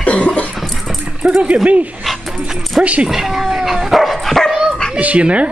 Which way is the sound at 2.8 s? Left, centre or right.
Right.